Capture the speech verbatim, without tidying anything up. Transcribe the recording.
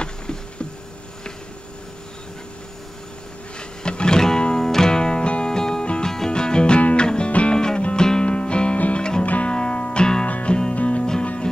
(no speech)